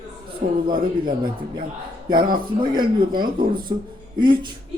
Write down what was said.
Soruları bilemedim. Yani aklıma gelmiyor daha doğrusu. 3.